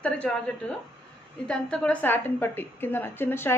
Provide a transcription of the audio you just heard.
Georgette ఇదంతా కూడా satin పట్టి, కింద చిన్న.